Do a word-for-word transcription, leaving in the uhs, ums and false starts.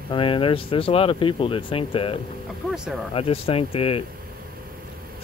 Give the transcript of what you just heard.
I mean, there's there's a lot of people that think that. Of course there are. I just think that.